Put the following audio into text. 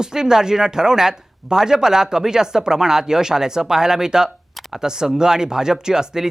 मुस्लिम धार्जिणं ठरवण्यात भाजपला कमी जास्त प्रमाणात यश आल्याचं पाहायला मिळतं. आता संघ आणि भाजपची असलेली